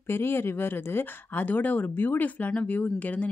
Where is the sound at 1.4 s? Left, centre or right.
Left.